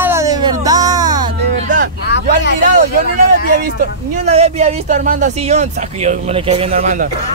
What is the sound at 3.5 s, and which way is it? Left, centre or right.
Speech, right.